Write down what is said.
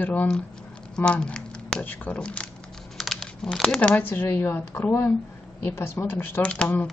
ironman.ru. Вот, и давайте же ее откроем и посмотрим, что же там внутри.